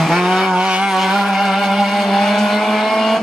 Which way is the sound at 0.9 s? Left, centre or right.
Centre.